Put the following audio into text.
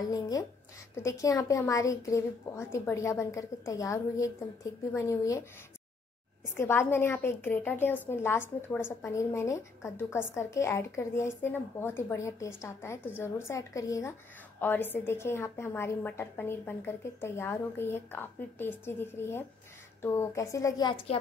लेंगे। तो देखिए यहाँ पे हमारी ग्रेवी बहुत ही बढ़िया बन करके तैयार हुई है, एकदम थिक भी बनी हुई है। इसके बाद मैंने यहाँ पे एक ग्रेटर लिया, उसमें लास्ट में थोड़ा सा पनीर मैंने कद्दूकस करके ऐड कर दिया। इससे ना बहुत ही बढ़िया टेस्ट आता है, तो ज़रूर से ऐड करिएगा। और इसे देखिए यहाँ पे हमारी मटर पनीर बन करके तैयार हो गई है, काफ़ी टेस्टी दिख रही है। तो कैसी लगी आज की?